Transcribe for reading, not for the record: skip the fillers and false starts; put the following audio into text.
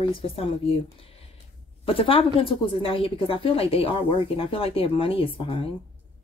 For some of you. But the Five of Pentacles is not here because I feel like they are working. I feel like their money is fine.